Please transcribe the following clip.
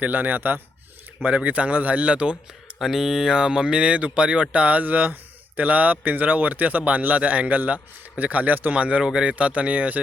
केला नाही आता बऱ्यापैकी चांगला झालेला तो. आणि मम्मीने दुपारी वाटतं आज त्याला पिंजरावरती असा बांधला त्या अँगलला, म्हणजे खाली असतो, मांजर वगैरे येतात आणि असे.